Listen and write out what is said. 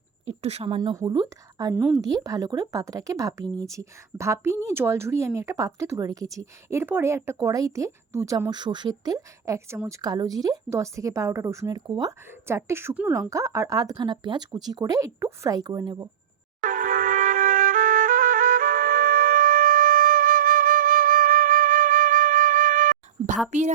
একটু সামান্য হলুদ আর নুন দিয়ে ভালো করে পাতাটাকে ভাপিয়ে নিয়েছি। ভাপিয়ে নিয়ে জল ঝরিয়ে আমি একটা পাত্রে তুলে রেখেছি। এরপরে একটা কড়াইতে 2 চামচ সর্ষের তেল, 1 চামচ কালো জিরে, 10 থেকে 12টা রসুনের কোয়া, 4টে শুকনো লঙ্কা আর আধখানা পেঁয়াজ কুচি করে একটু ফ্রাই করে নেব। ভাপিয়ে।